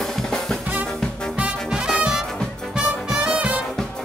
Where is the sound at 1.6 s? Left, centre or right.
Centre.